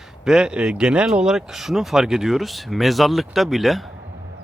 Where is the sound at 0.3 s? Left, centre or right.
Centre.